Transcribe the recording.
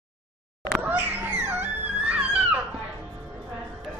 (no speech)